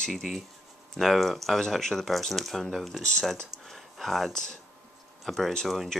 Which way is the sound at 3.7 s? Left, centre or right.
Centre.